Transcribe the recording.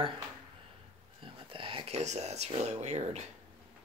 What the heck is that? It's really weird.